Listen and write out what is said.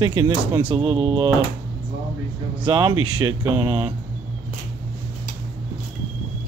Thinking this one's a little zombie shit going on.